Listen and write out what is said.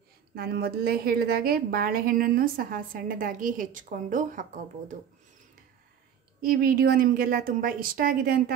ನಾನು ಮೊದಲೇ ಹೇಳಿದಾಗೆ ಬಾಳೆಹಣ್ಣನ್ನು ಸಹ ಸಣ್ಣದಾಗಿ ಹೆಚ್ಚಿಕೊಂಡು ಹಾಕ್ಕೋಬೋದು. ಈ ವಿಡಿಯೋ ನಿಮಗೆಲ್ಲ ತುಂಬ ಇಷ್ಟ ಆಗಿದೆ ಅಂತ.